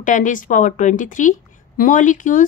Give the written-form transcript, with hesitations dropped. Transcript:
10 raised power 23 molecules.